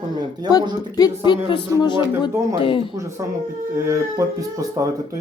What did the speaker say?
Документ. Я можу такі ж самі Підпис може роздрукувати вдома і таку ж саму подпись поставити.